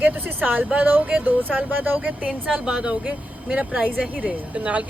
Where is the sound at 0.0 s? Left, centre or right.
Right.